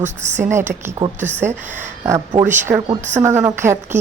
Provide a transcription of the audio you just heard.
বুঝতেছি না এটা কি করতেছে, পরিষ্কার করতেছে না যেন ক্ষেত কি।